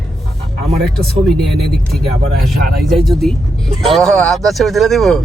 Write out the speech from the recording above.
আমার একটা ছবি নিয়ে এনে দিক থেকে আবার হারাই যায় যদি। ও, আপনার ছবি তুলে দিব।